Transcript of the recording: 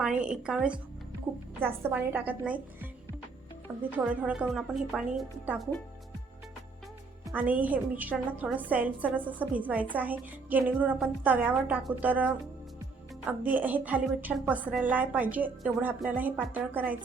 पाणी एका वेळेस खूप जास्त पाणी टाकत नाही, अगदी थोडं थोडं करून आपण हे पाणी टाकू. आणि हे मिश्रणला थोडं सैलसरच असं भिजवायचं आहे, जेणेकरून आपण तव्यावर टाकू तर अगदी हे थालीपीठ छान पसरायला पाहिजे, एवढं आपल्याला हे पातळ करायचं.